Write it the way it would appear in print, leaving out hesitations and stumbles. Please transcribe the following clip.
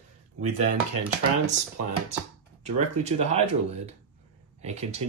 We then can transplant directly to the hydrolid and continue.